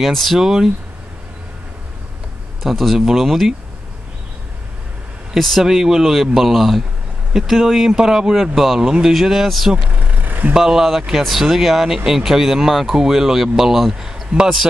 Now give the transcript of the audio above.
Canzoni, tanto se volevo dire, e sapevi quello che ballavi e te dovevi imparare pure il ballo. Invece adesso ballate a cazzo di cane e non capite manco quello che ballate. Basta.